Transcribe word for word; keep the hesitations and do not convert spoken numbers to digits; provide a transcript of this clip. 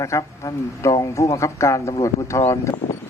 นะครับ ท่านรองผู้บังคับการตำรวจภูธร